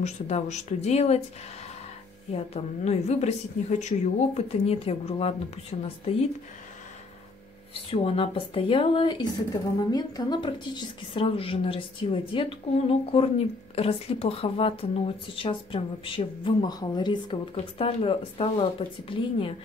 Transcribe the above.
Что да, вот что делать. Я там, ну и выбросить не хочу, ее опыта нет. Я говорю, ладно, пусть она стоит. Все, она постояла, и с этого момента она практически сразу же нарастила детку. Но корни росли плоховато, но вот сейчас прям вообще вымахала резко. Вот как стало потепление.